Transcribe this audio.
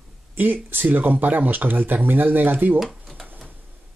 Y si lo comparamos con el terminal negativo,